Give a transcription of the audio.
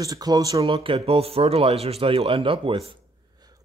Just a closer look at both fertilizers that you'll end up with.